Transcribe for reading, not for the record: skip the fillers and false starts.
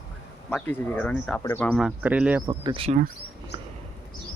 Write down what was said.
બાકી છે જે કરવાની, તો આપણે પણ હમણાં કરી લઈએ પગદક્ષિણા.